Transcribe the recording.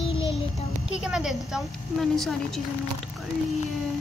ले लेता हूँ। ठीक है, मैं दे देता हूँ। मैंने सारी चीज़ें नोट कर ली है।